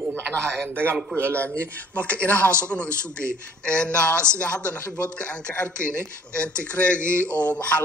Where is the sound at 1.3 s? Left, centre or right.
Left.